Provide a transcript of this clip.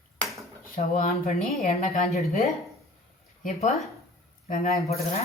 Stove on பண்ணி எண்ணெய் காஞ்சிடுது. இப்போ வெங்காயம் போட்டுக்கிறேன்.